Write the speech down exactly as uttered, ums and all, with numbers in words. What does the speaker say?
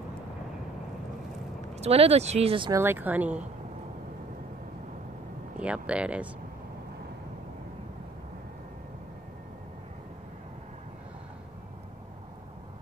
It's one of those trees that smell like honey. Yep, there it is.